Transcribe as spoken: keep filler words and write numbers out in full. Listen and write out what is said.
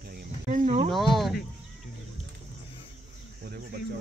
No.